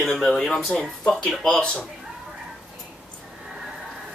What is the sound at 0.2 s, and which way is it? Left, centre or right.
Speech, centre.